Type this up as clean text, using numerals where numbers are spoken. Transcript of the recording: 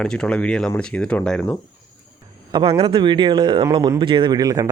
കാണിച്ചിട്ടുള്ള വീഡിയോ നമ്മൾ ചെയ്തിട്ടുണ്ടായിരുന്നു. അപ്പോൾ അങ്ങനത്തെ വീഡിയോകൾ നമ്മൾ മുൻപ് ചെയ്ത വീഡിയോകൾ കണ്ട.